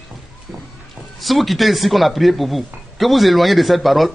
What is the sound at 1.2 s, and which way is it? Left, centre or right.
Speech, centre.